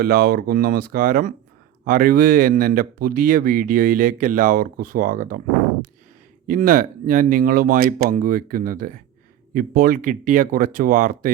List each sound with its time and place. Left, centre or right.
0.0 s speech: right
6.5 s speech: right